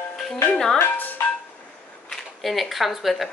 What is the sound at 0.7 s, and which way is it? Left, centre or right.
Speech, left.